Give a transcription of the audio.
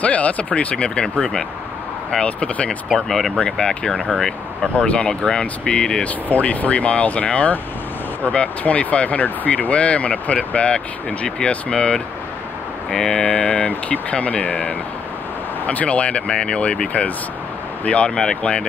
So yeah, that's a pretty significant improvement. All right, let's put the thing in sport mode and bring it back here in a hurry. Our horizontal ground speed is 43 miles an hour. We're about 2,500 feet away. I'm gonna put it back in GPS mode and keep coming in. I'm just gonna land it manually because the automatic landing